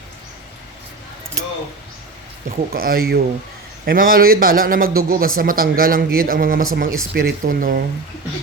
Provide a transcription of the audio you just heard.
Dako kaayo. Ay mga luyod, bala na magdugo basta matanggal ang gid ang mga masamang espiritu, no.